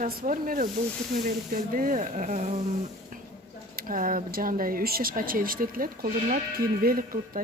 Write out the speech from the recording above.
Трансформер бул түрмө великтерди жанагындай 3 жашка чейин иштетилет, колдонулат, кийин велик кылып да.